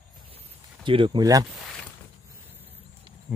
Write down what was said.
Chưa được 15.